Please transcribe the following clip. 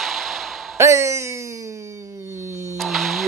Hey!